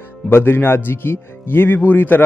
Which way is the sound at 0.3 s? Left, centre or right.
Left.